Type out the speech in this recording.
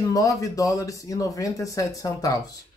9 dólares e 97 centavos.